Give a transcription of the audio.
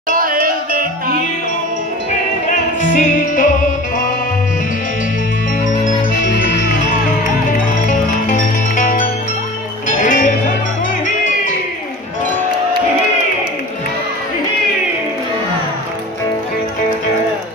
Es de Y un pedacito para ti. Y el santo.